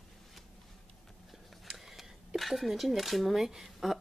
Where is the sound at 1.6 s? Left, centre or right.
Centre.